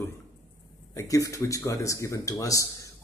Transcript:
A gift which God has given to us.